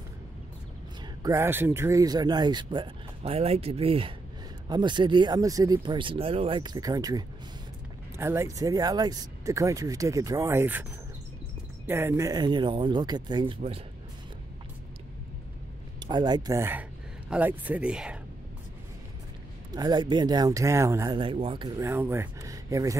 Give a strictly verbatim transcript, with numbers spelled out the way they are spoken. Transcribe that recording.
Grass and trees are nice, but I like to be, I'm a city, I'm a city person. I don't like the country. I like city. I like the country to take a drive and, and you know, and look at things, but I like the, I like the city. I like being downtown. I like walking around where everything.